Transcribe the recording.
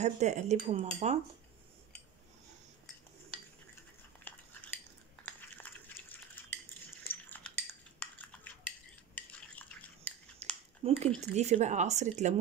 هبدأ اقلبهم مع بعض. ممكن تضيفي بقى عصرة ليمون.